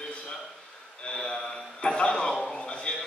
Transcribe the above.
¿Cantando o cómo? Haciendo.